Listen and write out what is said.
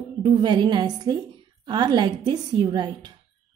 Do very nicely. R like this you write.